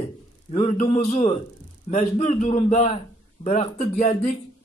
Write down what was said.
Yurdumuzu mecbur durumda bıraktık geldik.